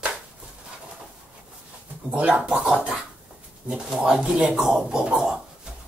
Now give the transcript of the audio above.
Gola pokota. Ne pogile gro bogro.